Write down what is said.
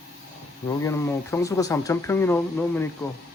여기는 뭐 평수가 3,000평이 넘으니까.